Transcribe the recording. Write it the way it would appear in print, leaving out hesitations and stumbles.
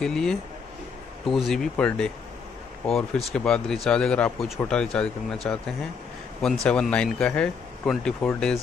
के लिए 2 GB per day. और फिर इसके बाद रिचार्ज, अगर आप कोई छोटा रिचार्ज करना चाहते हैं 179 का है 24 डेज़।